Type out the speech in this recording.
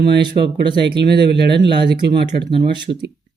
మహేష్ బాబు కూడా సైకిల్ మీద వెళ్ళాడని లాజికల్ మాట్లాడుతుంది అనమాట శృతి.